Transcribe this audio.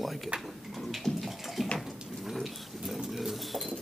Like it. Do this, connect this.